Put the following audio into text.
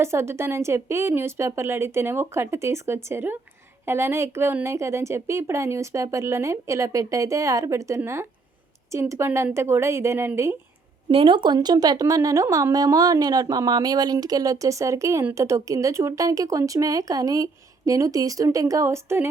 సర్దుతానని చెప్పి న్యూస్ పేపర్లు అడిగితేనేమో ఒక కట్ట తీసుకొచ్చారు. ఎలానో ఎక్కువే ఉన్నాయి కదని చెప్పి ఇప్పుడు ఆ న్యూస్ పేపర్లోనే ఇలా పెట్టి అయితే ఆరబెడుతున్నా. చింతపండు అంతా కూడా ఇదేనండి. నేను కొంచెం పెట్టమన్నాను, మా అమ్మేమో నేను మా మామయ్య వాళ్ళ ఇంటికి వెళ్ళి వచ్చేసరికి ఎంత తొక్కిందో చూడటానికి కొంచెమే, కానీ నేను తీస్తుంటే ఇంకా వస్తూనే.